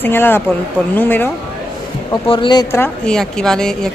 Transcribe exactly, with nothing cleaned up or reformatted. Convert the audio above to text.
Señalada por, por número o por letra, y aquí vale, y aquí.